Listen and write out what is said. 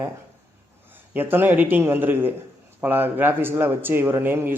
எத்தனை எடிட்டிங் வந்துருக்குது, பல கிராஃபிக்ஸ்லாம் வச்சு இவர் நேம் யூஸ்.